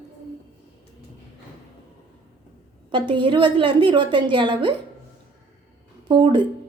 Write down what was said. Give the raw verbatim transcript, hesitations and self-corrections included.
பத்து இருபதுலேருந்து இருபத்தஞ்சி அளவு பூடு.